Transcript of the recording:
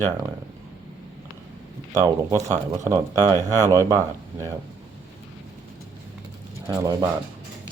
อย่างนะ เต่าหลวงพ่อสายวัดขนอนใต้500 บาทนะครับ500 บาท